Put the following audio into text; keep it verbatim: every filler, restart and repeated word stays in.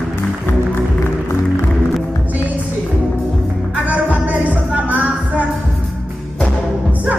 Gente, agora o baterista da massa.